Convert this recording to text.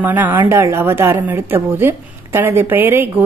ஆண்டாள் அவதாரம் எடுத்தபோது தனது பெயரை